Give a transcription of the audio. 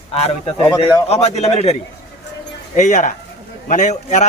আর হইতাছে অবাদিল্লা মিলিটারি। এই এরা মানে এরা।